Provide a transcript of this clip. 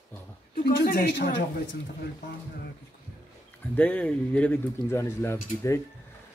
Ինչու ձեզ չհաջողվեց ընտրվել, պարոն Գրիգորյան։ Դե երևի դուք ինձանից լավ գիտեք։